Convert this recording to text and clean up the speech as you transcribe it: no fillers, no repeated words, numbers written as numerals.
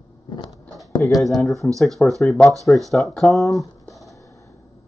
Hey guys, Andrew from 643boxbreaks.com.